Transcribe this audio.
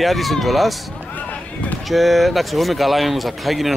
Διάτησε κιόλας. Και εντάξει, εγώ είμαι καλά, είμαι μουσακάκι, δεν.